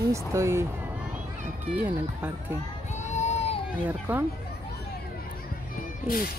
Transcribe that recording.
Estoy aquí en el Parque Ayarcón y les